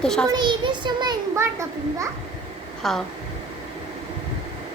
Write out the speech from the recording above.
তো ঈদের সময় বোরকা পিনবা? হ্যাঁ।